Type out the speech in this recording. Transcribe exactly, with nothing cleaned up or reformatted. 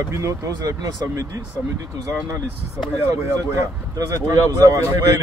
Bino tozela bino samedi. Samedi toza wana le six à partir de treize heures trente, toza wana.